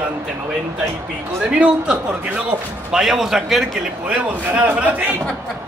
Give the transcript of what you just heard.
Durante 90 y pico de minutos, porque luego vayamos a creer que le podemos ganar a Brasil.